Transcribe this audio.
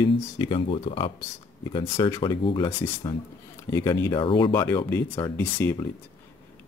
You can go to apps, you can search for the Google Assistant. You can either roll back the updates or disable it.